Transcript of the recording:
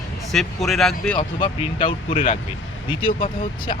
Save করে রাখবে অথবা প্রিন্ট আউট করে রাখবে। দ্বিতীয় কথা হচ্ছে,